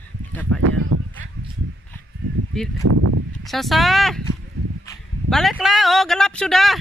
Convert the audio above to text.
Kita Pak Jauh. Sasa, baliklah. Oh, gelap sudah.